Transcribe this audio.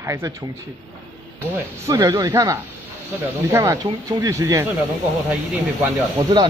还在充气。不会， 4秒钟，你看嘛。 4秒钟。你看嘛，充气时间。 4秒钟过后，它一定会关掉的。我知道。